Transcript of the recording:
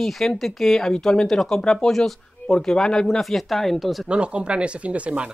Y gente que habitualmente nos compra pollos porque van a alguna fiesta, entonces no nos compran ese fin de semana.